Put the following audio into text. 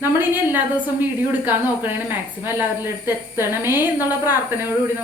നമ്മളിനി എല്ലാ ദിവസവും വീഡിയോ എടുക്കാൻ നോക്കണേ, മാക്സിമം എല്ലാവരുടെ അടുത്ത് എത്തണമേ എന്നുള്ള പ്രാർത്ഥനയോടുകൂടി.